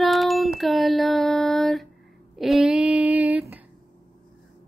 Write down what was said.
Brown color. 8.